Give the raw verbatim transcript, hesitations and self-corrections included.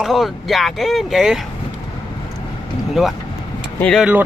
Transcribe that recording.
เขาอยากเอ็นแก ดูว่า นี่เดินรถ.